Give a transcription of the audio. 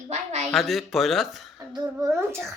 Bay bay. Hadi Poyraz. Dur bunu çık.